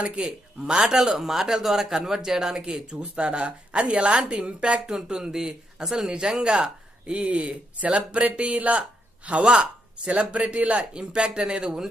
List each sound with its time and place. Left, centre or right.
0.0 s speech: right
1.1 s speech: centre; by 4.9 s right
4.9 s speech: centre